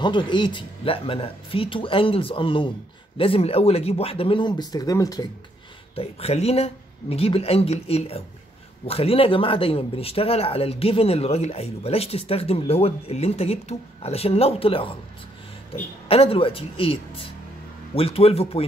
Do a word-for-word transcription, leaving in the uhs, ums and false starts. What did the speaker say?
مية وتمانين. لا، ما أنا في two angles unknown، لازم الأول أجيب واحدة منهم باستخدام ال trig. طيب، خلينا نجيب ال angle A الأول، وخلينا يا جماعة دايما بنشتغل على ال given اللي الراجل قايله، بلاش تستخدم اللي هو اللي انت جبته علشان لو طلع غلط. طيب، أنا دلوقتي ال تمانية وال اتناشر.